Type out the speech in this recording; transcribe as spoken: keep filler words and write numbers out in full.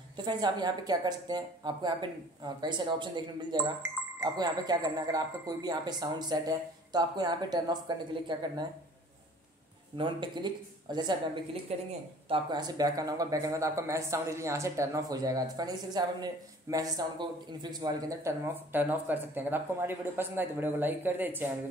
तो फ्रेंड्स आप यहाँ पे क्या कर सकते हैं, आपको यहाँ पे कई सारे ऑप्शन देखने को मिल जाएगा। तो आपको यहाँ पे क्या करना है, अगर आपका कोई भी यहाँ पे साउंड सेट है तो आपको यहाँ पे टर्न ऑफ करने के लिए क्या करना है, नॉन पे क्लिक, और जैसे आप यहाँ पे क्लिक करेंगे तो आपको यहाँ से बैक आना होगा। बैक आना तो आपका मैसेज साउंड यहाँ से टर्न ऑफ हो जाएगा। तो फ्रेंड इस तरह से आप अपने मैसेज साउंड को इन्फिनिक्स मोबाइल के अंदर turn off turn off कर सकते हैं। अगर आपको हमारी वीडियो पसंद आए तो वीडियो को लाइक कर दे, चैनल।